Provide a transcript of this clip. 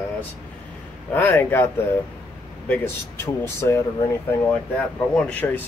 Guys, I ain't got the biggest tool set or anything like that, but I wanted to show you